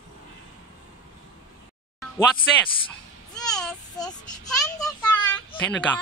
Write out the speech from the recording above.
What's this? This is Pentagon. Pentagon.